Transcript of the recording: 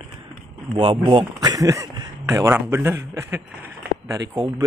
Bawa box kayak orang bener dari Kobe.